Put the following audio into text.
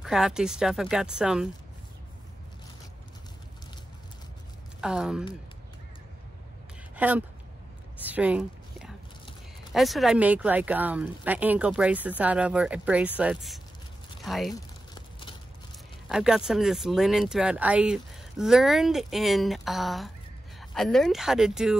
Crafty stuff. I've got some hemp string. Yeah, that's what I make like my ankle bracelets out of, or bracelets tied. I've got some of this linen thread. I learned how to do